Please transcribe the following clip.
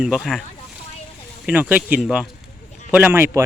บ่ค่ะ พี่น้องเคยกินบ่ ผลไม้ปลอด